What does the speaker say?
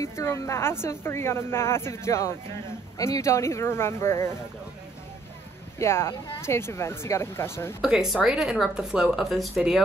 You threw a massive three on a massive jump, and you don't even remember. Yeah, change events, you got a concussion. Okay, sorry to interrupt the flow of this video.